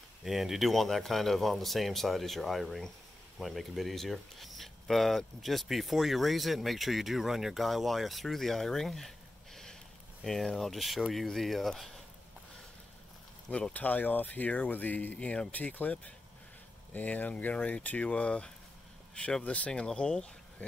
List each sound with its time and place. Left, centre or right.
0.2 s speech: centre
10.7 s speech: centre
13.5 s speech: left
15.1 s speech: centre
15.5 s speech: left
19.7 s speech: centre